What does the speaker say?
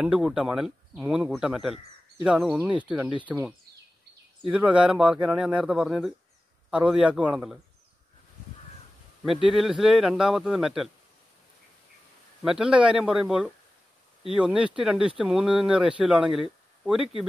2 കൂട്ട മണൽ, 3 കൂട്ട മെറ്റൽ. ഇതാണ് 1:2:3. ഇത് പ്രകാരം പാർക്കാനാണ് ഞാൻ നേരത്തെ പറഞ്ഞത് 60 ചാക്ക് വേണമെന്നുള്ളത്. മെറ്റീരിയൽസിലെ രണ്ടാമത്തത് മെറ്റൽ. മെറ്റലിന്റെ കാര്യം പറയുമ്പോൾ ഈ 1:2:3 എന്ന റേഷ്യോയിലാണെങ്കിൽ ഒരു ക്യൂബിക്